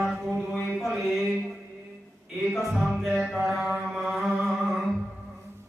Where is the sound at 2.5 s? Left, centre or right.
Centre.